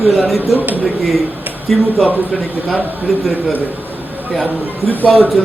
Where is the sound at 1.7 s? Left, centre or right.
Centre.